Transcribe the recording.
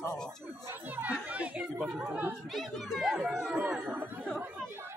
Chyba że to.